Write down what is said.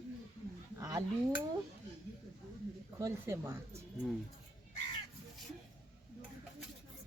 আলু, খলসে মাছ। হুম।